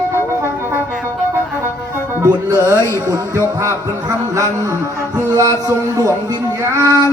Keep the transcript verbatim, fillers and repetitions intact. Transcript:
บุญเลยบุญเจ้าภาพเพิ่นทำลัน เพื่อทรงดวงวิญญาณ